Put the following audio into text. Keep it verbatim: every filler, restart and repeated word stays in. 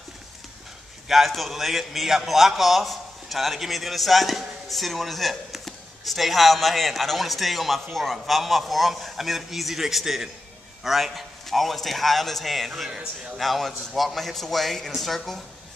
Guys throw the leg at me, I block off. Try not to give me anything on the side. Sitting on his hip. Stay high on my hand. I don't want to stay on my forearm. If I'm on my forearm, I mean it's easy to extend. All right? I want to stay high on his hand here. Now I want to just walk my hips away in a circle.